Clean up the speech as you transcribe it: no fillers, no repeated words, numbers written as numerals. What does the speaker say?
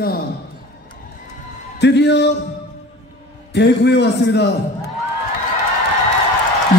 드디어 대구에 왔습니다.